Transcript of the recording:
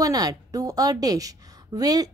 Coconut to a dish will.